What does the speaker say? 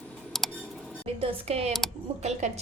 దోసకాయ ముక్కలు కట్.